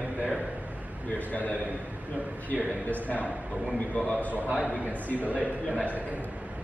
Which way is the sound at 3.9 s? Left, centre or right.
Left.